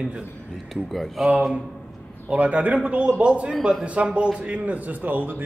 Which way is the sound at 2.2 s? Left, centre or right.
Right.